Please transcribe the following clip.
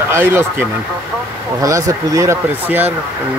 Ahí los tienen. Ojalá se pudiera apreciar.